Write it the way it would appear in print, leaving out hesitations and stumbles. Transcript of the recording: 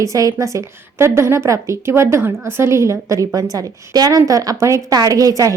लिहायचा येत नसेल तर धनप्राप्ती किंवा धन असं लिहिलं तरी पण चालेल. त्यानंतर आपण एक ताट घ्यायचं आहे.